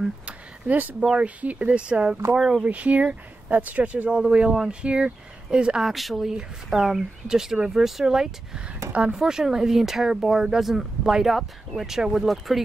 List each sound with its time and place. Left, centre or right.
0.7 s speech: right; by 2.6 s centre
2.6 s speech: right
5.9 s speech: centre